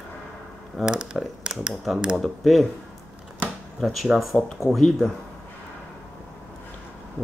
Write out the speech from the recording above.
Ah, peraí, deixa eu botar no modo P para tirar a foto corrida.